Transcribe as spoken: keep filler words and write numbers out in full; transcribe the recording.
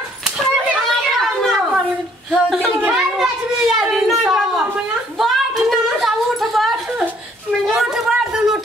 बैठ दुनू, उठ बैठ, उठ बैठ दुनू।